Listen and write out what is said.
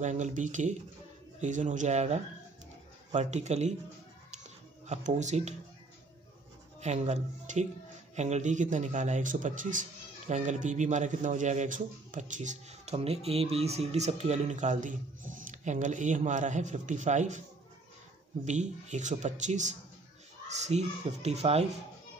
Angle B के reason हो जाएगा vertically opposite angle. ठीक, एंगल डी कितना निकाला है 125, तो एंगल बी भी हमारा कितना हो जाएगा 125। तो हमने A B C D सबकी वैल्यू निकाल दी। एंगल ए हमारा है 55, बी 125, सी 55।